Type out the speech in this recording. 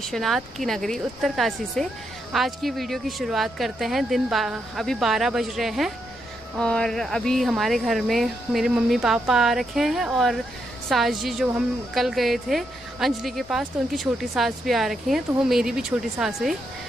विश्वनाथ की नगरी उत्तरकाशी से आज की वीडियो की शुरुआत करते हैं। दिन अभी 12 बज रहे हैं और अभी हमारे घर में मेरे मम्मी पापा आ रखे हैं और सास जी जो हम कल गए थे अंजलि के पास, तो उनकी छोटी सास भी आ रखी हैं, तो वो मेरी भी छोटी सास हुई।